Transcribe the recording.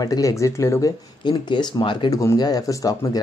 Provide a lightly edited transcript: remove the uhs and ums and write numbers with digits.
Automatically exit ले लोगे in case market घूम गया या फिर स्टॉक में।